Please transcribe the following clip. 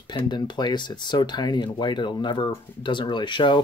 Pinned in place. It's so tiny and white it'll never, doesn't really show.